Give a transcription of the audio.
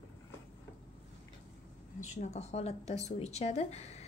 Shunaqa holatda suv ichadi.